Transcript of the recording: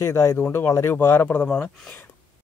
ഇതായതുകൊണ്ട് വളരെ ഉപകാരപ്രദമാണ്.